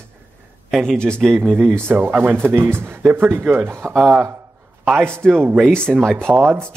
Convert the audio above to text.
And he just gave me these, so I went to these. They're pretty good. I still race in my pods.